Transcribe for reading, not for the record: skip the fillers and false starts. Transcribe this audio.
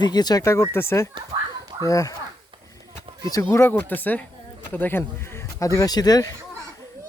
কিছু একটা করতেছে, কিছু গুঁড়ো করতেছে। তো দেখেন আদিবাসীদের।